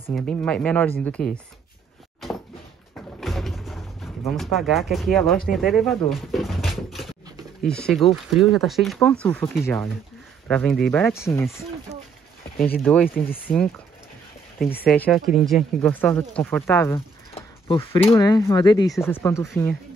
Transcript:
É bem menorzinho do que esse. E vamos pagar, que aqui a loja tem até elevador. E chegou o frio, já tá cheio de pantufa aqui já, olha. Pra vender baratinhas. Tem de 2, tem de 5, tem de 7. Olha que lindinha, que gostosa, que confortável. Por frio, né? Uma delícia essas pantufinhas.